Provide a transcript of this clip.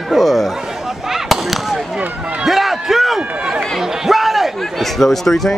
What? Get out, Q! Run it! So it's 3 teams?